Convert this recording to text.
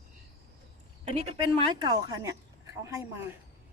อันนี้ก็เป็นไม้เก่าค่ะเนี่ยเขาให้มา